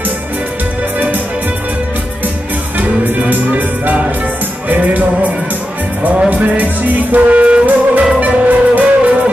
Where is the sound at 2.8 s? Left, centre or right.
Right.